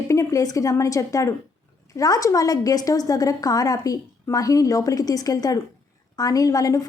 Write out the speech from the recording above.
చెప్పిన ప్లేస్కి రమ్మని చెప్తాడు. రాజు వాళ్ళ గెస్ట్ హౌస్ దగ్గర కార్ ఆపి మహిని లోపలికి తీసుకెళ్తాడు. అనిల్ వాళ్ళను.